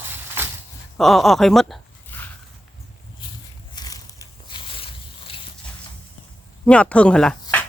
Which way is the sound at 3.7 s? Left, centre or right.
Centre.